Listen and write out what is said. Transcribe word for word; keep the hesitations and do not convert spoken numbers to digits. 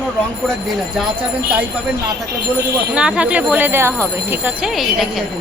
রং product দিই না, যা চাবেন তাই পাবেন, না থাকলে বলে দেবো, অথবা না থাকলে বলে দেওয়া হবে, ঠিক আছে। এই যে দেখেন।